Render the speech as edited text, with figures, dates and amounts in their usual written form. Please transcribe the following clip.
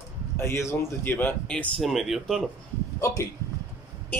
Ahí es donde lleva ese medio tono. Ok.